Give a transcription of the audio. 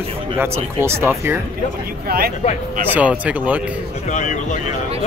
We got some cool stuff here. So take a look.